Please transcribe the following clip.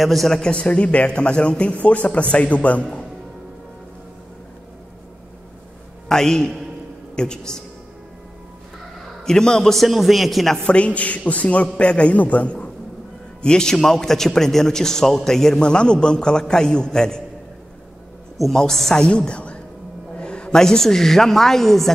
Ela quer ser liberta, mas ela não tem força para sair do banco. Aí eu disse: irmã, você não vem aqui na frente, o Senhor pega aí no banco. E este mal que está te prendendo te solta. E a irmã lá no banco, ela caiu, Ellen. O mal saiu dela. Mas isso jamais.